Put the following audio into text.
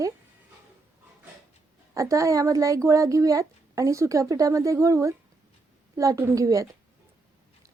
आता यामधला एक गोळा घेऊयात आणि सुक्या पिठामध्ये घोळवून लाटून घेऊयात.